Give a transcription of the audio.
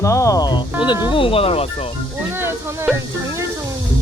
오늘 누구 응원하러 왔어? 오늘 저는 장율종.